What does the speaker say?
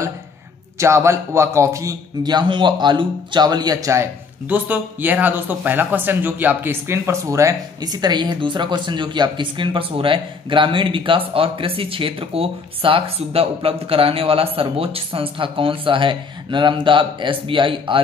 चावल व कॉफी, गेहूं व आलू, चावल या चाय। दोस्तों यह रहा दोस्तों पहला क्वेश्चन जो कि आपके स्क्रीन पर हो रहा है। इसी तरह यह है दूसरा क्वेश्चन जो कि आपकी स्क्रीन पर हो रहा है। ग्रामीण विकास और कृषि क्षेत्र को साख सुविधा उपलब्ध कराने वाला सर्वोच्च संस्था कौन सा है? नर्मदा, SBI,